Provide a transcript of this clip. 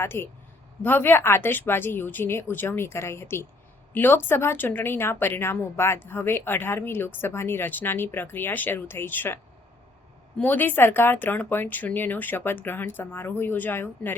સાથે ભવ્ય આતશબાજી યોજીને ઉજવણી કરાઈ હતી. લોકસભા ચૂંટણીના પરિણામો બાદ હવે 18મી લોકસભાની રચનાની પ્રક્રિયા શરૂ થઈ છે. મોદી સરકાર 3.0નો શપથ ગ્રહણ સમારોહ યોજાયો.